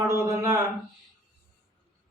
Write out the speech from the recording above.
ಮಾಡುವುದನ್ನು.